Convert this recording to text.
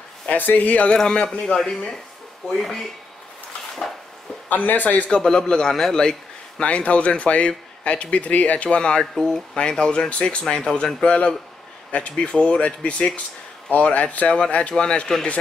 ऐसे ही अगर हमें अपनी गाड़ी में कोई भी अन्य साइज़ का बल्ब लगाना है, like 9005, HB3, H1R2, 9006, 9012, HB4, HB6 और H7, H1, H27।